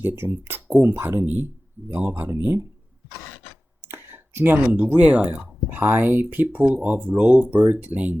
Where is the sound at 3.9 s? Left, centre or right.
Right.